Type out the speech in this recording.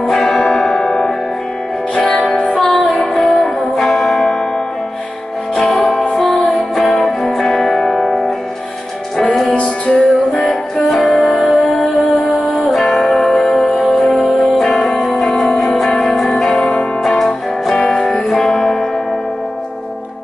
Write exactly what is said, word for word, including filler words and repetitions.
I can't find no more. I can't find no more ways to let go of you.